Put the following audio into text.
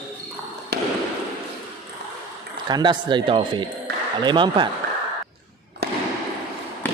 Kandas dari Taufik. 5-4.